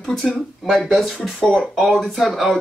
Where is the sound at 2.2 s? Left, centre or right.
Centre.